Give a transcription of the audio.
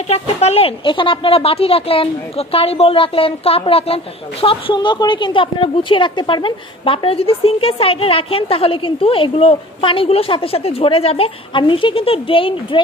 রাখতে পারলেন, এখানে আপনারা বাটি রাখলেন, কারি বোল রাখলেন, কাপ রাখলেন, সব সুন্দর করে কিন্তু আপনারা গুছিয়ে রাখতে পারবেন। বা আপনারা যদি সিঙ্কের সাইডে রাখেন তাহলে কিন্তু এগুলো পানিগুলো সাথে সাথে ঝরে যাবে। আর নিচে কিন্তু ড্রেন।